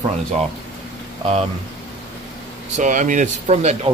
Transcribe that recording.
Front is off. So, I mean, it's from that.